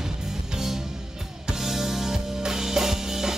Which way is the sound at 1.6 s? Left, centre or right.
Centre.